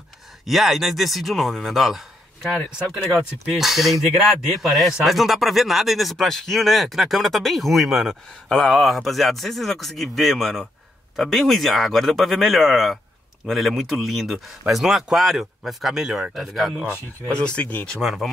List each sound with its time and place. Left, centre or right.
0.5 s speech: centre
17.3 s speech: centre
18.0 s speech: centre